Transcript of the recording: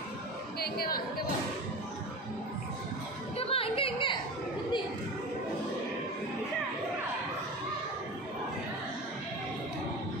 இங்க இங்க வா, இங்க வா, இங்க வா, இங்க இங்க. சுத்தி.